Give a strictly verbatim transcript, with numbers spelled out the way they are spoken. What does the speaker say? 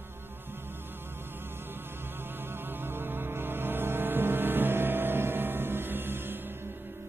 (no speech)